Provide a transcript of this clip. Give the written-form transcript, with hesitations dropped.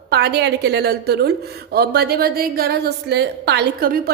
पाणी ॲड केल्यानंतरून मध्ये मध्ये गरज असले पाणी कमी.